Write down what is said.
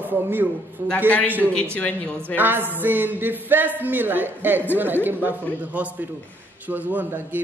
For me, oh, for That carried Okechi when he was very small. As in the first meal I ate when I came back from the hospital, she was the one that gave.